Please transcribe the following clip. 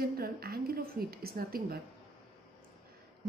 General angle of heat is nothing but